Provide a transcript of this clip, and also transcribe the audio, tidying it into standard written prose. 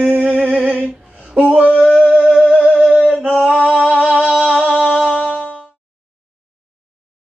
Wena.